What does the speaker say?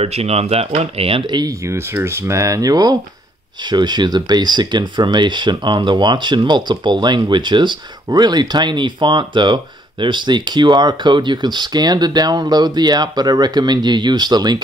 Charging on that one, and a user's manual. Shows you the basic information on the watch in multiple languages. Really tiny font though. There's the QR code you can scan to download the app, but I recommend you use the link.